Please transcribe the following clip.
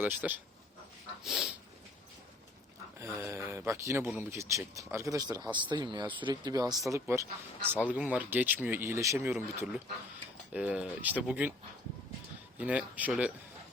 Arkadaşlar. Bak yine burnumu çektim. Arkadaşlar hastayım ya. Sürekli bir hastalık var. Salgın var. Geçmiyor. İyileşemiyorum bir türlü. İşte bugün yine şöyle.